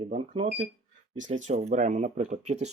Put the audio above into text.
Банкноти. Після цього вибираємо, наприклад, 500.